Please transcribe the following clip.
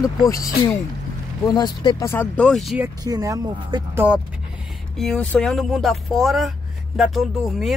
Do postinho, por nós ter passado 2 dias aqui, né, amor? Foi top. E o Sonhando o Mundo Afora ainda estão dormindo.